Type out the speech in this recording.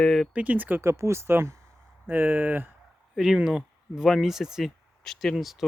Пекінська капуста рівно 2 місяці, 14.